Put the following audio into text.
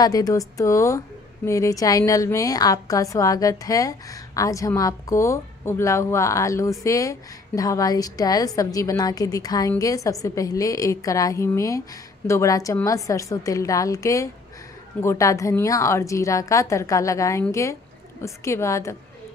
राधे दोस्तों, मेरे चैनल में आपका स्वागत है। आज हम आपको उबला हुआ आलू से ढाबा स्टाइल सब्जी बना के दिखाएंगे। सबसे पहले एक कढ़ाई में 2 बड़ा चम्मच सरसों तेल डाल के गोटा धनिया और जीरा का तड़का लगाएंगे। उसके बाद।